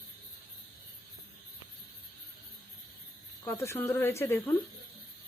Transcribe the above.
কত সুন্দর হয়েছে দেখুন।